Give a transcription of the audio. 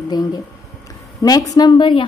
देंगे। Next number.